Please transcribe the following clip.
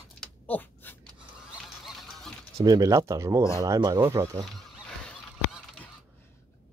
Så blir det lettere, så må det være nærmere overflata.